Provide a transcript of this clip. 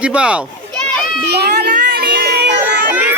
কি পাও?